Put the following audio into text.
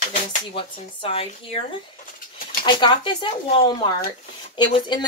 We're going to see what's inside here. I got this at Walmart. It was in the